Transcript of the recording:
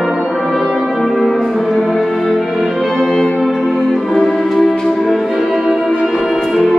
(no speech)